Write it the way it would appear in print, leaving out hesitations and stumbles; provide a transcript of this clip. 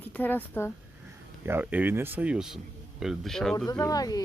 Terasta. Ya evi ne sayıyorsun? Böyle dışarıda diyorum. Orada da var.